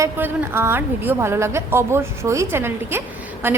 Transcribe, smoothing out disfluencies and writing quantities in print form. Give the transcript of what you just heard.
করে দেবেন। আর ভিডিও ভালো লাগলে অবশ্যই চ্যানেলটিকে মানে।